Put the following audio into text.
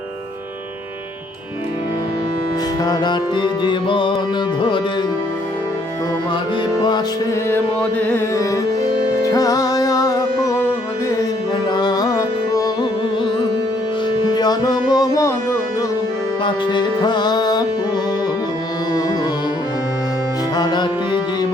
সারাটি জীবন ধরে তোমারই পাশে মরে ছায়া করে রাখো, জনম মরণ কাছে থাকো। সারাটি জীবন।